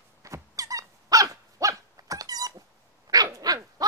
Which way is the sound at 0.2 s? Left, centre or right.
Right.